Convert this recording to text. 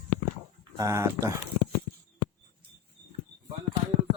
At